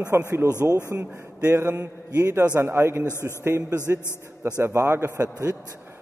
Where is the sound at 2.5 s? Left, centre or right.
Right.